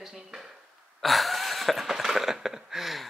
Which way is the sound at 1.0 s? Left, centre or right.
Centre.